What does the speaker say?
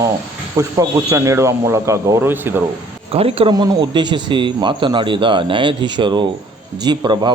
ಪುಷ್ಪಗುಚ್ಛ ನೀಡುವ ಮೂಲಕ ಗೌರವಿಸಿದರು. ಕಾರ್ಯಕ್ರಮವನ್ನು ಉದ್ದೇಶಿಸಿ ಮಾತನಾಡಿದ ನ್ಯಾಯಾಧೀಶರು ಜಿ. ಪ್ರಭಾ.